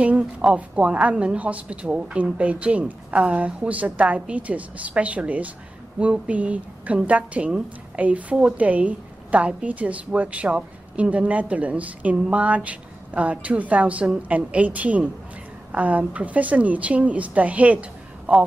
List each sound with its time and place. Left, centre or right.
0.0 s a woman's voice: right